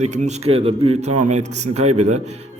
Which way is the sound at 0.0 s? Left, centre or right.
Right.